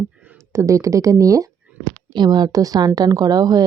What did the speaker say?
তো ডেকে ডেকে নিয়ে এবার তো স্নান টান করাও হয়ে।